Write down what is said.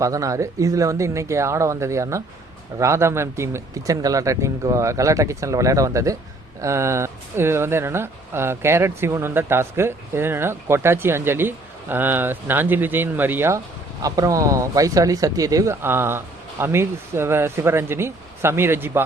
16. இதில் வந்து இன்றைக்கி ஆட வந்தது யாருன்னா ராதா ma'am team, kitchen கலாட்டா டீமுக்கு கலாட்டா கிச்சனில் விளையாட வந்தது. இதில் வந்து என்னென்னா கேரட் சிவன் வந்த டாஸ்க்கு. இது என்னென்னா கொட்டாச்சி அஞ்சலி, நாஞ்சில் விஜயன் மரியா, அப்புறம் வைசாலி சத்யதேவ், அமீர் சிவரஞ்சனி, சமீர் அஜிபா.